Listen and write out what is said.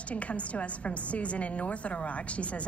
Question comes to us from Susan in North Little Rock. She says,